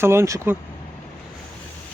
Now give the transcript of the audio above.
Салончику.